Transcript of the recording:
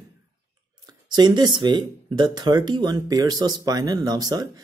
So in this way, the 31 pairs of spinal nerves are